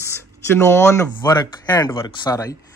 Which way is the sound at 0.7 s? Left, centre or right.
Centre.